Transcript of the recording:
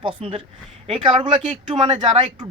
পছন্দের। এই কালারগুলো কি একটু মানে যারা একটু